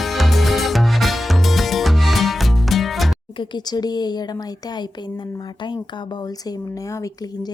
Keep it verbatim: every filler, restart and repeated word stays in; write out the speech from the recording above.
ఇంకా కిచడి వేయడం అయితే అయిపోయిందనమాట. ఇంకా బౌల్స్ ఏమున్నాయో అవి క్లీన్.